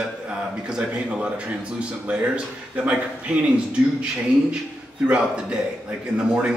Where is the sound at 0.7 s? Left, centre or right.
Centre.